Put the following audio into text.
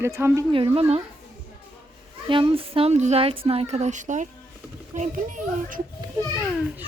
Tam bilmiyorum ama yanlışsam düzeltin arkadaşlar. Ay bu ne? Çok güzel.